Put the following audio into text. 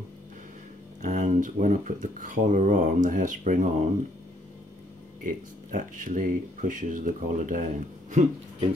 And when I put the collar on, the hairspring on, it actually pushes the collar down.